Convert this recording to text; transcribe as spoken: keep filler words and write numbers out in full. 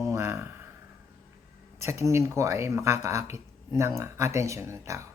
uh, sa tingin ko ay makakaakit ng atensyon ng tao.